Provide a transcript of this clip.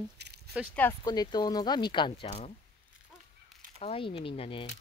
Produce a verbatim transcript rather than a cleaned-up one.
そしてあそこ寝とうのがみかんちゃん。かわいいね、みんなね。